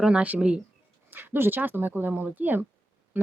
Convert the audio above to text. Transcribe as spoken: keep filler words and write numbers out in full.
Про наші мрії. Дуже часто ми, коли молоді,